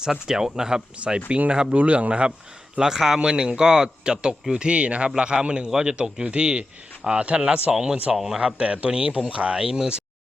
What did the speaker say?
ชัดแจ๋วนะครับ ใส่ปิ๊งนะครับรู้เรื่องนะครับ ราคามือหนึ่งก็จะตกอยู่ที่นะครับ ราคามือหนึ่งก็จะตกอยู่ที่ แท่นละ22,000นะครับ แต่ตัวนี้ผมขายมือ